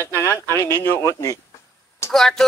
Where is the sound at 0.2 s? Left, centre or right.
Left.